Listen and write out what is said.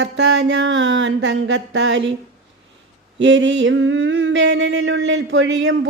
ഞാൻ തങ്കത്താലി. എരിയും വേനലിനുള്ളിൽ പൊഴിയും.